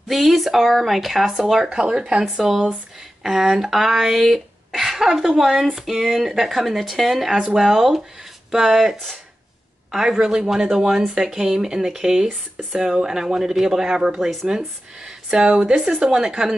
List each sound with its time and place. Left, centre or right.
0.1 s speech: centre